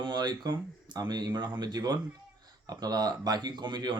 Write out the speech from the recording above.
আলাইকুম, আমি ইমরান আহমেদ জীবন। আপনারা বাইকিং কমিটি।